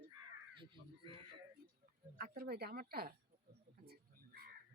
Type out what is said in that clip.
আক্তার ভাই, এটা আমারটা? আচ্ছা।